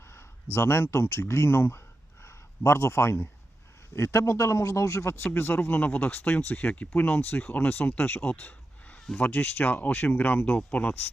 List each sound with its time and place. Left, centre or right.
0.1 s speech: left
3.9 s a man's voice: left
6.7 s speech: left
7.2 s speech: left